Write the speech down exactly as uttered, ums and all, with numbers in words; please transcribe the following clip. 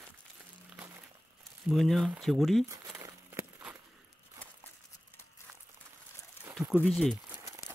뭐냐? 개구리? 두꺼비지?